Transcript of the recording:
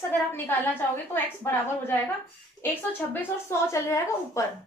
अगर आप निकालना चाहोगे तो x बराबर हो जाएगा 126 और 100 चल जाएगा ऊपर।